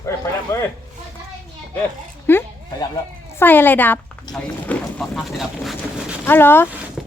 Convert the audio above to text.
เฮ้ยไฟดับเฮ้ย เด้ ไฟดับแล้ว ไฟอะไรดับ ไฟขอข้างไฟดับ เอาเหรอ